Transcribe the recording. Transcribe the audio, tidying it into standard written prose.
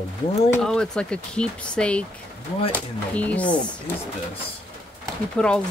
World? Oh, it's like a keepsake. What in the world is this? He put all